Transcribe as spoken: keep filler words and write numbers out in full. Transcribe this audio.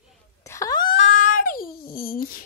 Thirty.